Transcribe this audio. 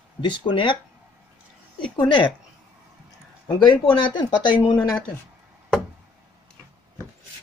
Disconnect, i-connect. Ang gawin po natin, patayin muna natin.